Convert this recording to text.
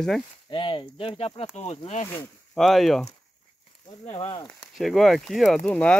Né? É, Deus dá pra todos, né, gente? Aí, ó. Pode levar. Chegou aqui, ó, do nada.